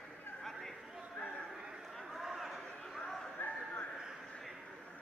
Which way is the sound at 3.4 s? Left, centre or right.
Left.